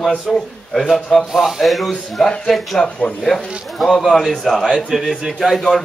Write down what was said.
Poisson, elle attrapera elle aussi la tête la première pour avoir les arêtes et les écailles dans le